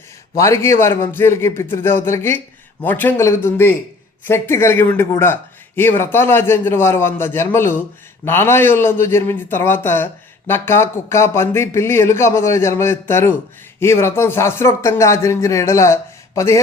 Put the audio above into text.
వారికి వారి వంశీయులకి పితృదేవతలకి మోక్షం కలుగుతుంది. శక్తి కలిగి ఉండి కూడా ఈ వ్రతాన్ని ఆచరించిన వారు 100 జన్మలు నానాయోనులందు జన్మించిన తర్వాత నక్క, కుక్క, పంది, పిల్లి, ఎలుక మొదలైన జన్మలెత్తారు. ఈ వ్రతం శాస్త్రోక్తంగా ఆచరించిన ఎడల 15